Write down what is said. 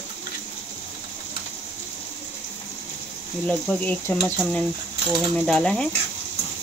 ये लगभग 1 चम्मच हमने पोहे में डाला है।